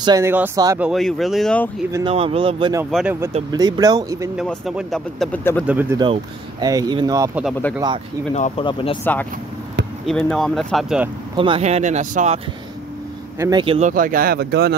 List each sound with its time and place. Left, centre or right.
0.0 s speech: centre
0.8 s speech: centre
1.9 s speech: centre
2.1 s speech: right
2.9 s speech: centre
3.5 s speech: centre
4.4 s speech: centre
5.7 s speech: centre
8.4 s speech: left
9.0 s speech: centre
11.3 s speech: right
13.4 s speech: centre; by 14.7 s right